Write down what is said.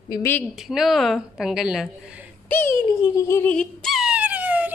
Bibig, no. Tanggal na.